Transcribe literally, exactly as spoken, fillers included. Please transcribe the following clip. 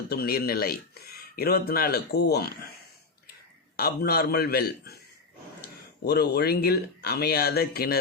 நீர்நிலை. இருபத்தி நாலு, கூவம். அப்நார்மல் வெல், ஒரு ஒழுங்கில் அமையாத கிணறு.